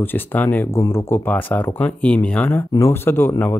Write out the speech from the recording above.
بلوچستان ءِ گمرک ءُ پاسارکاں اے میان ءَ 990۔